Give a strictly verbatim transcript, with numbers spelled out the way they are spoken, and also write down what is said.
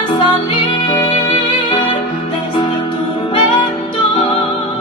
Salir de este tormento.